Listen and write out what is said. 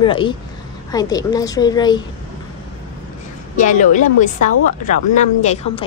Rỉ, hoàn thiện Nasiri. Dài lưỡi là 16, rộng 5, dày 0,8.